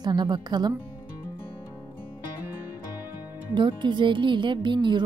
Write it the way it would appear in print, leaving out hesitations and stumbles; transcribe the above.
Bakalım. 450 ile 1000 euro.